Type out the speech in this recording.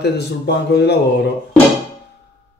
Mettete sul banco di lavoro.